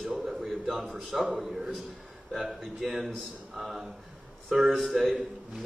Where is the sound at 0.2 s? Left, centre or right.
Centre.